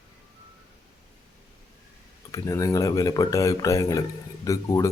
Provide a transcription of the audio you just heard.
പിന്നെ നിങ്ങളെ വിലപ്പെട്ട അഭിപ്രായങ്ങൾ ഇത് കൂടും.